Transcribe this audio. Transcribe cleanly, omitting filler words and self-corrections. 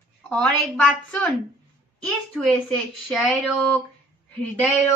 और एक बात सुन, इस धुएं से क्षय रोग, हृदय।